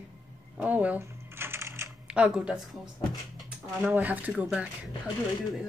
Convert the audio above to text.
Oh well. Oh good, that's closed. Oh, now I have to go back. How do I do this?